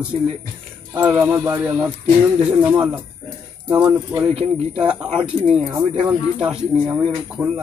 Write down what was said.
ছেলে আর আমার বাড়ি আমার তিনজন দেশে নামালাম। নামানোর পরে এখানে গীতা আসিনি, আমি দেখলাম গীতা আসিনি, আমি এরকম খুললাম।